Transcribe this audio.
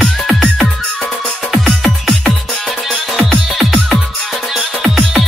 (no speech)